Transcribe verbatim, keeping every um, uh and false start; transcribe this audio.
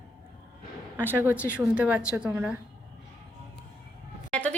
আশা করছি শুনতে পাচ্ছ তোমরা। এতদিন।